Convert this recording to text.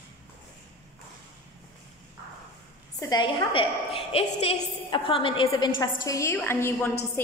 So there you have it. If this apartment is of interest to you and you want to see